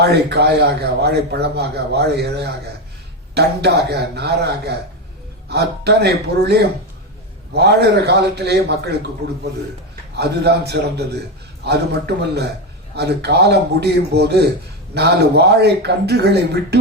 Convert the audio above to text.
வாழைக்காயாக, வாழைப்பழமாக, வாழை இலையாக, தண்டாக, நாராக, அத்தனை பொருளையும் வாழுற காலத்திலேயே மக்களுக்கு கொடுப்பது அதுதான் சிறந்தது. அது மட்டுமல்ல, அது காலம் முடியும் போது 4 வாழை கன்றுகளை விட்டு.